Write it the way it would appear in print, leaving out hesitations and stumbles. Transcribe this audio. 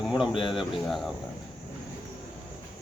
மூட முடியாது அப்படிங்கிறாங்க அவங்க.